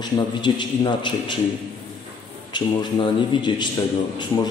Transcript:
Można widzieć inaczej, czy można nie widzieć tego, czy